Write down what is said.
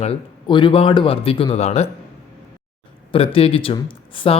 ഒരുപാട് വർദ്ധിക്കുന്നതാണ്. പ്രത്യേകിച്ചും.